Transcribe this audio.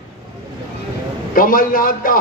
कमलनाथ का।